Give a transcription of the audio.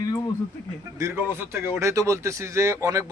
দীর্ঘ বছর থেকে। ওটাই তো বলতেছি যে অনেক।